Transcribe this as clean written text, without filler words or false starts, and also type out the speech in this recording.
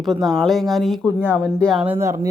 ഇപ്പം നാളെ എങ്ങാനും ഈ കുഞ്ഞ് അവന്റെ ആണെന്ന് അറിഞ്ഞ്.